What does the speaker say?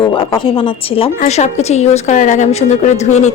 Coffee বানাচ্ছিলাম। আর সবকিছু use করার আগে আমি সুন্দর করে ধুয়ে নিচ্ছি।